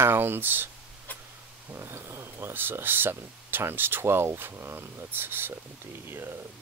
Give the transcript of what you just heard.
Pounds. What's 7 times 12? That's 70.